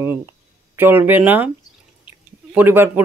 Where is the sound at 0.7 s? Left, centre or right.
Centre.